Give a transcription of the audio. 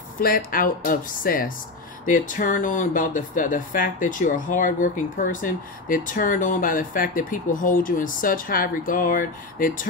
Flat out obsessed. They're turned on about the fact that you're a hardworking person. They're turned on by the fact that people hold you in such high regard. They're